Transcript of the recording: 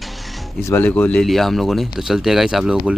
इस वाले को ले लिया हम लोगों ने। तो चलते हैं गाइस, आप लोगों को।